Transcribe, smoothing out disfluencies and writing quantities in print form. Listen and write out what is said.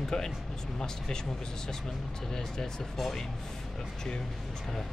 Cutting. It's Master Fishmonger's assessment. Today's date's the 14th of June. I'm just going to